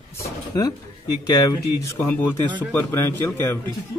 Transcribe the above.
ये कैविटी जिसको हम बोलते हैं super branchial cavity.